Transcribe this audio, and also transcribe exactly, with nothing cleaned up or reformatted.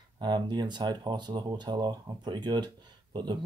Um, the inside parts of the hotel are, are pretty good, but the